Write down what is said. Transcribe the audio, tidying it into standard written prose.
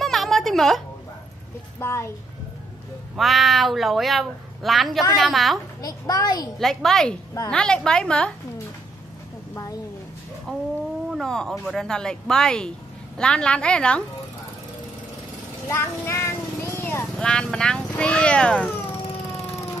ម៉ាក់មើលទីមើល លេខ3 វ៉ាវលយឡានយកពីណាមក លេខ3 លេខ3ណាលេខ3មើល លេខ3 អូណអូនបរិនថាលេខ3ឡានអីហ្នឹង ឡានណាងគ្នា ឡានម្នាងគ្នា។